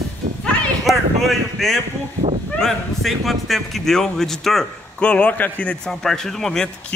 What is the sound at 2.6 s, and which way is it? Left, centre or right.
A man's voice, centre.